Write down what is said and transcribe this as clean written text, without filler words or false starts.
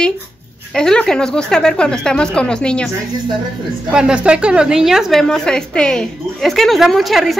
Sí, eso es lo que nos gusta ver cuando estamos con los niños. Cuando estoy con los niños vemos a este... Es que nos da mucha risa.